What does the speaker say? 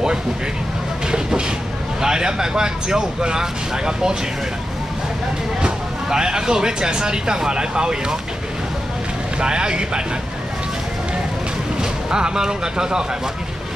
我会补给你。来200块，只有5个啦，来个补钱来。来，啊，阁有欲食啥？你等我来包伊哦。来啊，鱼板来。啊，蛤蟆拢共偷偷开，无要紧。